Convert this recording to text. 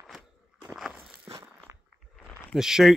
The chute